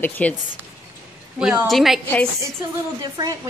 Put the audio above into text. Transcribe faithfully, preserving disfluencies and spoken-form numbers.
The kids. Well, you, do you make paste? It's, it's a little different.